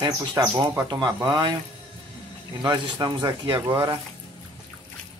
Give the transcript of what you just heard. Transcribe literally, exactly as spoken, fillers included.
O tempo está bom para tomar banho. E nós estamos aqui agora.